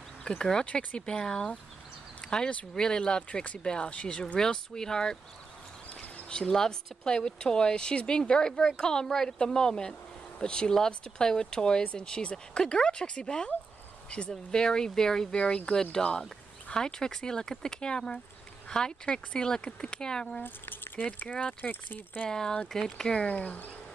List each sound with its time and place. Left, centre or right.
0.2 s speech: centre
6.3 s speech: centre
20.4 s speech: left
21.3 s speech: left
21.5 s speech: left
22.3 s speech: centre
23.2 s speech: left